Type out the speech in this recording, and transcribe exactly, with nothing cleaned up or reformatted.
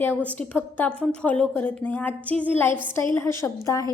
त्या गोष्टी फक्त आपण फॉलो करत नाही. आजची जी लाईफस्टाईल हा शब्द आहे.